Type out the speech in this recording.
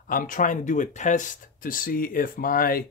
I'm trying to do a test to see if my